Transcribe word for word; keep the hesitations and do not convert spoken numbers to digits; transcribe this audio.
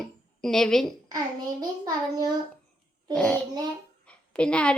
നെവിൻ. ആ, നെവിൻ പറഞ്ഞു. പിന്നെ പിന്നെ. ആര്?